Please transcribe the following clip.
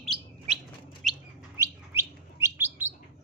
(no speech)